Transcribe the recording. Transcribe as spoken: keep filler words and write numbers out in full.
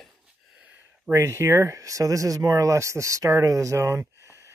Right here. So this is more or less the start of the zone.